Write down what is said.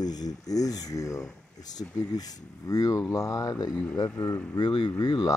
Is it Israel? It's the biggest real lie that you've ever really realized.